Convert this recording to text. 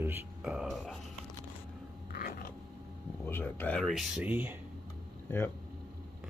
Is, what was that, battery C? Yep.